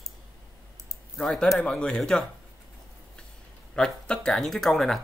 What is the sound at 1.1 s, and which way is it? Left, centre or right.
Speech, centre.